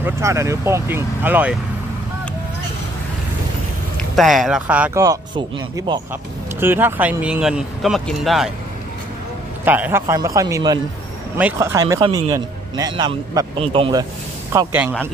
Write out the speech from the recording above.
รสชาติอะนิ้วโป้งจริงอร่อย แต่ราคาก็สูงอย่างที่บอกครับคือถ้าใครมีเงินก็มากินได้ แต่ถ้าใครไม่ค่อยมีเงินใครไม่ค่อยมีเงินแนะนำแบบตรงๆเลยข้าวแกงร้าน